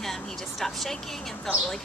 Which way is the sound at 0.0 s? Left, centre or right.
Centre.